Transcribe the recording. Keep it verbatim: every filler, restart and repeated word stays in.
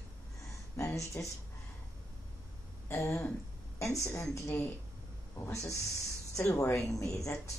Managed it. Um, incidentally, what is still worrying me that.